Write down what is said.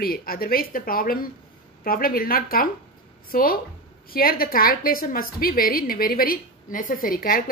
Otherwise the problem will not come. So here the calculation must be very, very, very necessary.